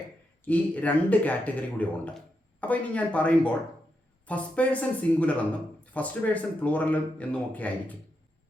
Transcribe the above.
ഈ രണ്ട് കാറ്റഗറി കൂടി ഉണ്ട്. അപ്പോൾ ഇനി ഞാൻ പറയുമ്പോൾ first person singular എന്നും first person plural എന്നുമൊക്കെ ആയിരിക്കും.